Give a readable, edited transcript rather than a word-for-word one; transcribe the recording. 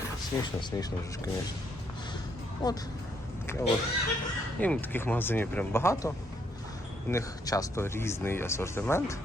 Смішно, смішно вже ж, звісно. От, таке от. І таких магазинів прям багато. У них часто різний асортимент.